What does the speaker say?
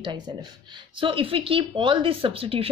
Zenef. So if we keep all these substitutions